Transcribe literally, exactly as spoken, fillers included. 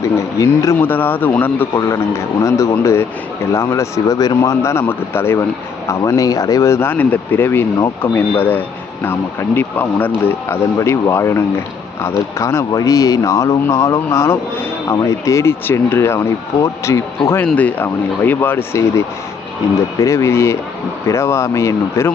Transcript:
இன்று முதலாவது உணர்ந்து கொள்ளணுங்க. உணர்ந்து கொண்டு எல்லாம் வல்ல சிவபெருமான் தான் நமக்கு தலைவன், அவனை அடைவது தான் இந்த பிறவியின் நோக்கம் என்பதை நாம் கண்டிப்பாக உணர்ந்து அதன்படி வாழணுங்க. அதற்கான வழியை நாளும் நாளும் நாளும் அவனை தேடிச் சென்று அவனை போற்றி புகழ்ந்து அவனை வழிபாடு செய்து இந்த பிறவியே பிறவாமை என்னும் பெரும்.